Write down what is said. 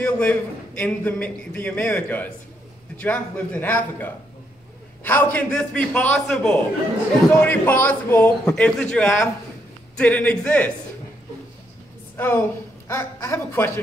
Live in the Americas. The giraffe lived in Africa. How can this be possible? It's only possible if the giraffe didn't exist. So, I have a question.